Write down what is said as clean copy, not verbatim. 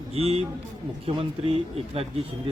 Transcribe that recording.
जी मुख्यमंत्री एकनाथजी शिंदे.